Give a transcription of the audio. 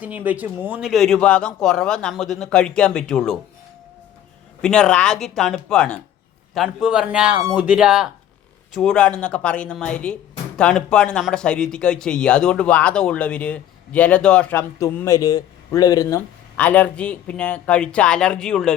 വെച്ച് മൂന്നിലൊരു ഭാഗം കുറവ് നമ്മിതൊന്ന് കഴിക്കാൻ പറ്റുള്ളൂ. പിന്നെ റാഗി തണുപ്പാണ്. തണുപ്പ് പറഞ്ഞാൽ മുതിര ചൂടാണെന്നൊക്കെ പറയുന്ന മാതിരി തണുപ്പാണ് നമ്മുടെ ശരീരത്തിലേക്ക് അത് ചെയ്യുക. അതുകൊണ്ട് വാതമുള്ളവർ, ജലദോഷം, തുമ്മൽ ഉള്ളവരൊന്നും, അലർജി, പിന്നെ കഴിച്ച അലർജി ഉള്ളവർ.